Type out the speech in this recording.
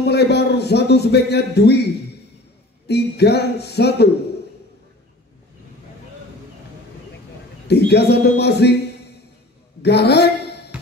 Melebar satu sebaiknya Dwi. 3-1. 3-1 masih Gareng.